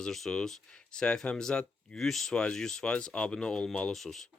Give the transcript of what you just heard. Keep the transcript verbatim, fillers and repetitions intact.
Yazırsınız. Səhifəmizə yüz faiz yüz faiz abunə olmalısınız.